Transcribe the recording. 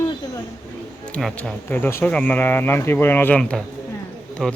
হতে পারে। আচ্ছা, তো দর্শক, আপনারা নাম কি বলেন? অজন্তা। হ্যাঁ। তো।